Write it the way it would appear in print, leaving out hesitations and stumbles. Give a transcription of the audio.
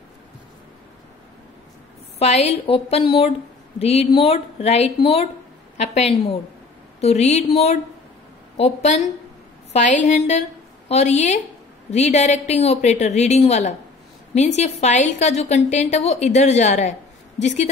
File open mode, read mode, write mode, append mode. तो read mode, open, file handle और ये redirecting operator reading वाला, means ये file का जो कंटेंट है वो इधर जा रहा है, जिसकी।